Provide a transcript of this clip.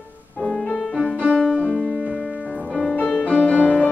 (no speech)